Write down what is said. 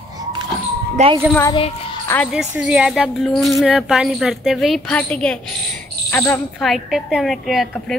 Guys हमारे आधे से ज़्यादा बलून पानी भरते हुए ही फट गए। अब हम फाइट करते हैं, हमने कपड़े।